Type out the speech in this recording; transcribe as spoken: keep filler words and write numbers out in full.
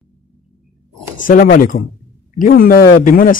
السلام عليكم. اليوم بمناسبة.